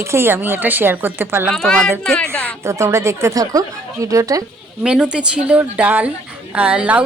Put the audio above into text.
দেখেই আমি এটা শেয়ার করতে পারলাম তোমাদেরকে। তো তোমরা দেখতে থাকো ভিডিওটা। মেনুতে ছিল ডাল, লাউ।